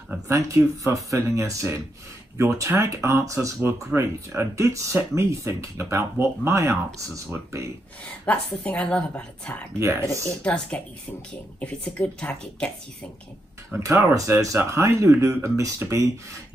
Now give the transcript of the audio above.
And thank you for filling us in. Your tag answers were great and did set me thinking about what my answers would be. That's the thing I love about a tag. Yes. That it does get you thinking. If it's a good tag, it gets you thinking. And Cara says that, hi Lulu and Mr. B.